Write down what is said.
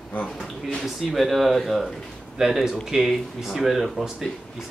Okay, to see whether the bladder is okay. We see whether the prostate is